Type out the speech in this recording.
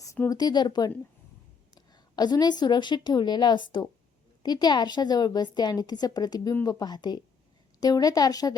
स्मृतिदर्पण अजूनही सुरक्षित ठेवलेला असतो. ती त्या आरशाजवळ बसते आणि तिचं प्रतिबिंब पाहते. तेवढ्यात आरशात.